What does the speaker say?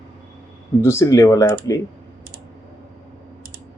दुसरी लेवल आहे आपली.